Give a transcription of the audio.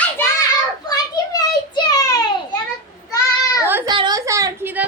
ও sir, ও sir, খিদে।